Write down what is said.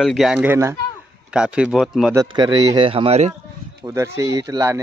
Gang है ना, काफ़ी बहुत मदद कर रही है हमारे उधर से ईंट लाने।